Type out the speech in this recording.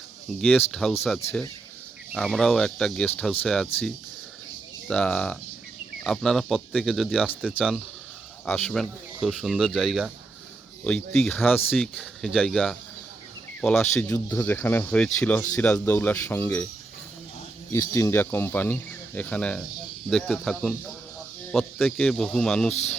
Guest house আছে, আমরাও একটা গেস্ট হাউসে আছি। তা আপনারা প্রত্যেকে যদি আসতে চান আসবেন, খুব সুন্দর জায়গা, ঐতিহাসিক জায়গা। পলাশী যুদ্ধ যেখানে হয়েছিল সিরাজদৌল্লার সঙ্গে east India company, এখানে দেখতে থাকুন। প্রত্যেকে বহু মানুষ।